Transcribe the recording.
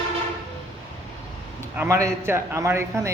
আমার এখানে।